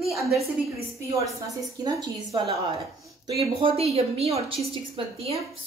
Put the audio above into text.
अंदर से भी क्रिस्पी और इस तरह से इसकी ना चीज़ वाला आ रहा है। तो ये बहुत ही यम्मी और अच्छी स्टिक्स बनती हैं।